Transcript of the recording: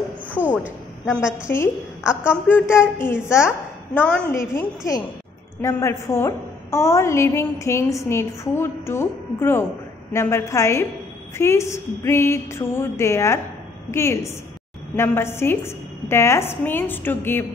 Food. Number 3, a computer is a non-living thing. Number 4, all living things need food to grow. Number 5, fish breathe through their gills. Number 6, dash means to give.